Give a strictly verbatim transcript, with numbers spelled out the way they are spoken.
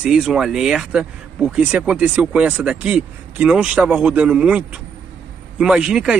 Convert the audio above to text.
Um alerta, porque se aconteceu com essa daqui, que não estava rodando muito, imagine que